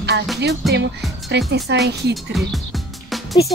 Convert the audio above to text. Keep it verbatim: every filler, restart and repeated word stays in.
A kljub temu spretni so in hitri. Bi se.